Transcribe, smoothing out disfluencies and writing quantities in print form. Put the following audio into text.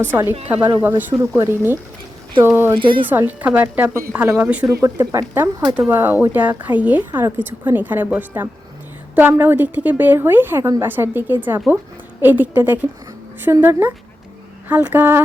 Solid খাবার ওভাবে শুরু করিনি। তো যদি সলিড খাবারটা ভালোভাবে শুরু করতে পারতাম হয়তোবা ওইটা খাইয়ে আরও কিছুক্ষণ এখানে বসতাম। তো আমরা ওই দিক থেকে বের হই, এখন বাসার দিকে যাব। এই দিকটা দেখেন সুন্দর না, হালকা।